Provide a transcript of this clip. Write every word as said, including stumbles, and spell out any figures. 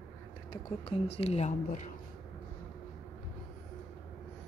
Это такой канделябр.